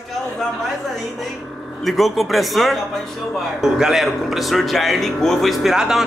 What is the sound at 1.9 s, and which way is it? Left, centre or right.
Speech, centre.